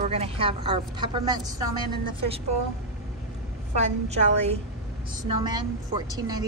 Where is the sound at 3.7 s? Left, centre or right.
Right.